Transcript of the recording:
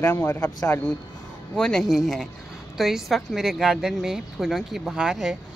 और हब्स आलूद वो नहीं है। तो इस वक्त मेरे गार्डन में फूलों की बहार है।